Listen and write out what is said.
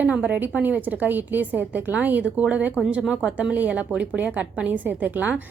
நம்ம ரெடி பண்ணி வச்சுருக்க இட்லி சேர்த்துக்கலாம். இது கூடவே கொஞ்சமாக கொத்தமல்லி இலை பொடி பொடியாக கட் பண்ணி சேர்த்துக்கலாம்.